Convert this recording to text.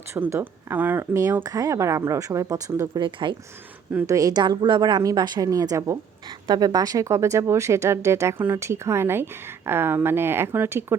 পছন্দ, আমার মেয়েও খায়, আবার আমরাও সবাই পছন্দ করে খাই। তো এই ডালগুলো আবার আমি বাসায় নিয়ে যাব। তবে বাসায় কবে যাব সেটার ডেট এখনও ঠিক হয় নাই, মানে এখনও ঠিক।